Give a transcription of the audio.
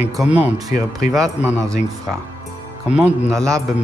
Eng Commande fir e Privatmann a seng Fra. Commanden erlabe.